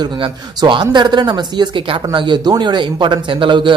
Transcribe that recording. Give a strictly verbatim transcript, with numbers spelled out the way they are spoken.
இருக்குங்க. ஸோ அந்த இடத்துல நம்ம சிஎஸ்கே கேப்டன் ஆகிய தோனியோட இம்பார்ட்டன்ஸ் எந்த அளவுக்கு.